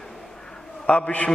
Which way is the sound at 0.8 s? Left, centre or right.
Left.